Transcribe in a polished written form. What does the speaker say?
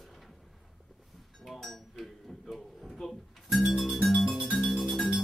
One, two, どうぞ。